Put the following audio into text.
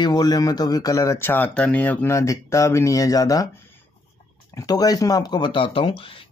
Volume में तो भी कलर अच्छा आता नहीं है, उतना दिखता भी नहीं है ज़्यादा। तो गाइस मैं आपको बताता हूँ।